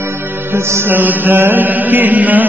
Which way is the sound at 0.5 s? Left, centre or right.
Right.